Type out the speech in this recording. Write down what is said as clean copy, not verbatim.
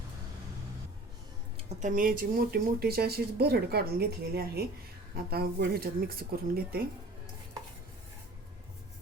आता मी याची मोठी मोठीची अशीच भरड काढून घेतलेली आहे. आता गूळ ह्याच्यात मिक्स करून घेते.